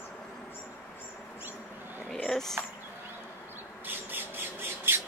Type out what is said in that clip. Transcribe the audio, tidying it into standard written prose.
There he is.